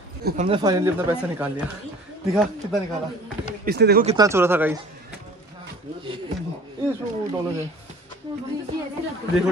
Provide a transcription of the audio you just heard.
हमने फाइनली अपना पैसा निकाल लिया। दिखा कितना निकाला इसने, देखो कितना चोरा था गाइस। इसमें वो डॉलर है देखो।